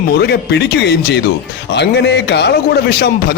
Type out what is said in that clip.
മുറുകെ പിടിക്കുകയും ചെയ്തു. അങ്ങനെ കാളകൂട വിഷം.